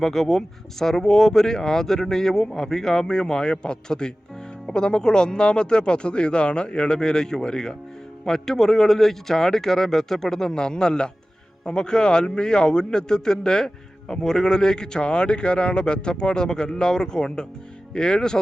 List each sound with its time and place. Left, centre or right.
0.0 s a man's voice: centre